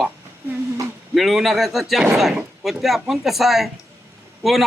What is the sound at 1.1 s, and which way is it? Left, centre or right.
A man's voice, centre.